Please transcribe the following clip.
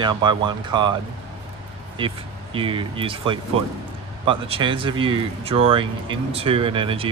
Down by one card if you use Fleetfoot. But the chance of you drawing into an energy